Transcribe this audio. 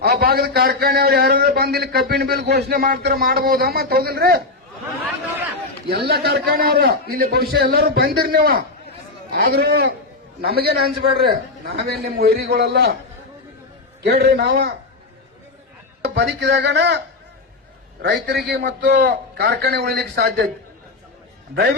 ಆ ಭಾಗದ ಕಾರ್ಖಾನೆ ಅವ್ರು ಯಾರು ಬಂದು ಇಲ್ಲಿ ಕಬ್ಬಿನ ಬಿಲ್ ಘೋಷಣೆ ಮಾಡ್ತಾರ, ಮಾಡಬಹುದಾ ಮತ್? ಹೌದಿಲ್ರಿ? ಎಲ್ಲ ಕಾರ್ಖಾನೆ ಅವರು ಇಲ್ಲಿ ಬಹುಶಃ ಎಲ್ಲರೂ ಬಂದಿರಿ ನೀವು. ಆದ್ರೂ ನಮಗೇನ್ ಅನ್ಸ್ಬೇಡ್ರಿ, ನಾವೇನ್ ನಿಮ್ ವೈರಿಗಳಲ್ಲ. ಕೇಳ್ರಿ, ನಾವ ಬದುಕಿದಾಗನ ರೈತರಿಗೆ ಮತ್ತು ಕಾರ್ಖಾನೆ ಉಳಿಲಿಕ್ಕೆ ಸಾಧ್ಯ ಐತಿ. ದಯವಿಟ್ಟು.